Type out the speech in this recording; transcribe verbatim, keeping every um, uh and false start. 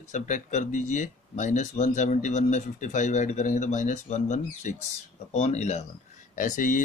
Subtract कर दीजिए। Minus one seventy one में fifty five add करेंगे तो minus one one six upon eleven. ऐसे ही।